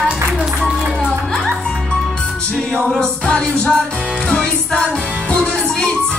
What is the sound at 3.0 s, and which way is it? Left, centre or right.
Music, centre.